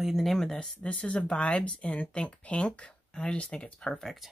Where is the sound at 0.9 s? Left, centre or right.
Left.